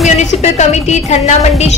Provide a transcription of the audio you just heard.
Municipal committee Thanna Mandi.